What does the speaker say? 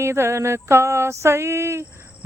மனிதனுக்காசை.